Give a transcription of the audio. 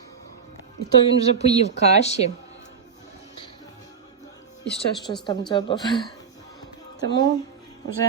І то він вже поїв каші. І ще щось там дзьобав. Тому вже.